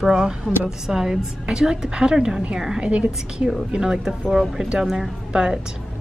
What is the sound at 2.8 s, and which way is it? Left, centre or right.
Speech, right.